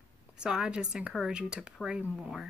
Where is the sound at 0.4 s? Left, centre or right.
Centre.